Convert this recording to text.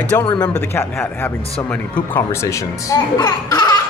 I don't remember the Cat in Hat having so many poop conversations.